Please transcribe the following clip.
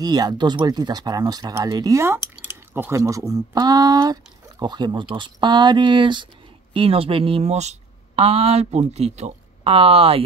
Dos vueltitas para nuestra galería. Cogemos un par, cogemos dos pares y nos venimos al puntito. Ahí.